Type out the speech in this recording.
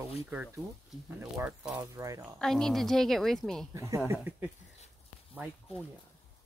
A week or two, and the wart falls right off. I need to take it with me. Miconia.